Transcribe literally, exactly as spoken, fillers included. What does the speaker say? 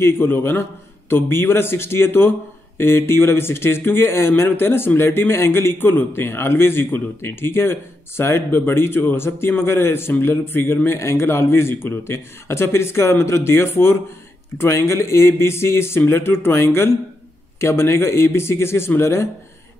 Equal होगा ना, तो बी वाला सिक्सटी है तो टी वाला भी सिक्सटी है, क्योंकि मैंने बताया ना सिमिलरिटी में एंगल इक्वल होते हैं, ऑलवेज इक्वल होते हैं, ठीक है। साइड बड़ी हो सकती है मगर सिमिलर फिगर में angle always equal होते हैं। अच्छा, फिर इसका मतलब therefore triangle A B C is similar to triangle क्या बनेगा, A B C किसके सिमिलर है?